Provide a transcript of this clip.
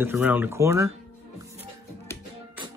Around the corner.